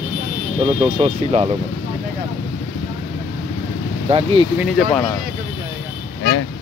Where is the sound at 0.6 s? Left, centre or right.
Centre.